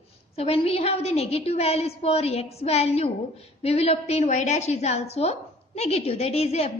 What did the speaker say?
So when we have the negative values for x value, we will obtain y dash is also negative. That is f.